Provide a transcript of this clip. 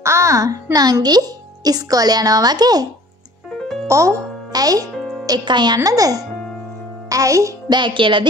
ආ නංගි ඉස්කෝලේ යනවා වගේ. ඔව්, ඇයි එක්කන් යන්නද? ඇයි බෑ කියලාද?